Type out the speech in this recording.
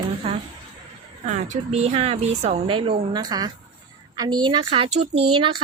นะคะ ชุด B5 B2 ได้ลงนะคะ อันนี้นะคะชุดนี้นะคะ